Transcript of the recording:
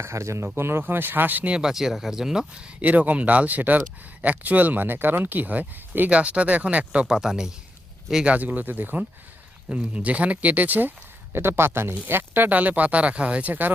রাখার জন্য, কোনো রকমের শ্বাস নিয়ে বাঁচিয়ে রাখার জন্য এরকম ডাল, সেটার অ্যাকচুয়াল মানে। কারণ কি হয়, এই গাছটাতে এখন একটাও পাতা নেই। এই গাছগুলোতে দেখুন, যেখানে কেটেছে এটা পাতা নেই, একটা ডালে পাতা রাখা হয়েছে। কারণ